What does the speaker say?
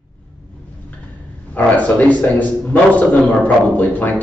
All right, so these things, most of them are probably plankton.